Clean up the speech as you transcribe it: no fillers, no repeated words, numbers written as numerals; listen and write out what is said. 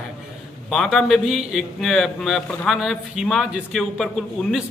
है। बांदा में भी एक प्रधान है फीमा, जिसके ऊपर कुल 19